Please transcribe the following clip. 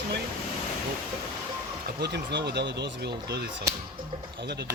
А потім знову дали дозвіл до 10. Але до